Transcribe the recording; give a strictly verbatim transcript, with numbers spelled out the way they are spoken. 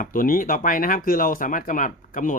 ตัวนี้ต่อไปนะครับคือเราสามารถกำหนดกำหนด